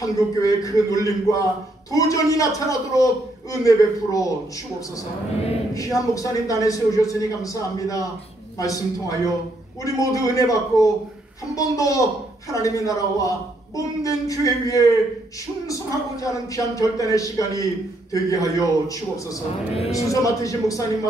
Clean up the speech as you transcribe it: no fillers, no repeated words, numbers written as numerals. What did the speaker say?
한국교회의 큰 울림과 도전이 나타나도록 은혜 베풀어 주옵소서. 귀한 목사님 단에 세우셨으니 감사합니다. 말씀 통하여 우리 모두 은혜 받고 한 번 더 하나님의 나라와 몸된 교회 위에 충성하고자 하는 귀한 결단의 시간이 되게 하여 주옵소서. 순서 맡으신 목사님.